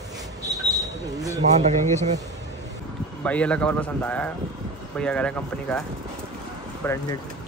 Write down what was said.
सामान रखेंगे इसमें। भाई वाला कवर पसंद आया है, भैया कह रहे हैं कंपनी का है, ब्रांडेड।